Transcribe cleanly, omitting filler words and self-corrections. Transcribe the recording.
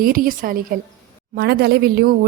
தைரியசாலிகள். மனதளவிலையும்.